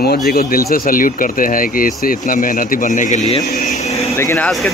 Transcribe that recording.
प्रमोद जी को दिल से सल्यूट करते हैं कि इससे इतना मेहनती बनने के लिए। लेकिन आज के।